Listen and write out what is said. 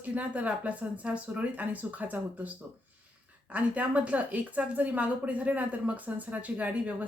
ना तर आपला संसार सुरळीत आणि सुखाचा होत असतो. आणि त्यामधलं एक चाक जरी मागं पुढे झाले ना तर मग संसाराची गाडी व्यवस्थित.